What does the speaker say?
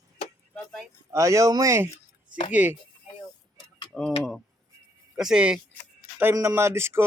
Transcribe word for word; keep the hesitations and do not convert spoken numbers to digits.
Bye-bye. Ayaw mo eh. Sige. Ayaw. Oo. Kasi time na ma-discover.